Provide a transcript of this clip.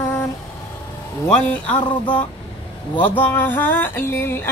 والأرض وضعها.